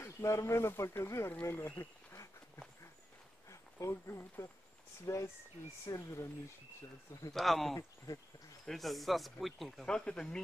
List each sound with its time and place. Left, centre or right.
0.0 s speech: left
1.8 s a sound: left
3.4 s speech: left
5.9 s speech: left
7.3 s speech: centre